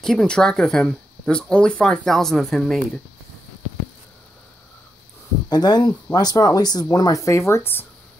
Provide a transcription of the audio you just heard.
Keeping track of him, there's only 5,000 of him made. And then, last but not least, is one of my favorites.